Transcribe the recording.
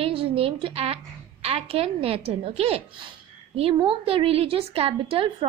Changed the name to Akhenaten. Okay, he moved the religious capital